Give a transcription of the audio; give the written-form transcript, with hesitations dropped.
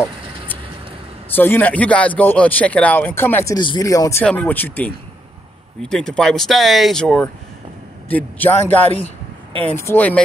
So you know, you guys go check it out and come back to this video and tell me what you think. You think the fight was staged, or did John Gotti and Floyd